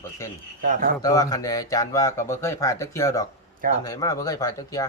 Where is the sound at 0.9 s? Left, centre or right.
Centre.